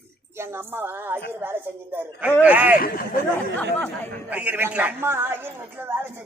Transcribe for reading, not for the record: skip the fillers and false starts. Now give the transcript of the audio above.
எங்க அம்மா ஐயர் வேலை செஞ்சிருந்தாரு. ஏய், ஐயர் வீட்டுல. எங்க அம்மா ஐயர் வீட்டுல வேலை.